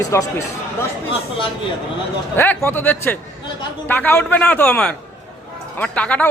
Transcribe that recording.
10 piece. হ্যাঁ, কত দিচ্ছে? টাকা উঠবে না তো আমার টাকাটা।